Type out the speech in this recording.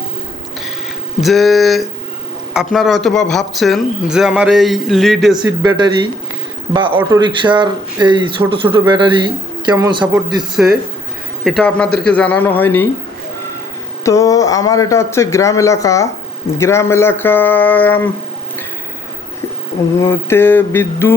যে আপনারা হয়তো বা ভাবছেন যে আমার এই lead acid battery বা অটোরিকশার এই ছোট ছোট ব্যাটারি কেমন সাপোর্ট দিচ্ছে, এটা আপনাদেরকে জানানো হয়নি। তো আমার এটা হচ্ছে গ্রাম এলাকা, গ্রাম এলাকা তে বিদ্যুৎ।